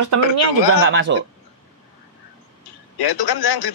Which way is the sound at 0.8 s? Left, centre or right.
Right.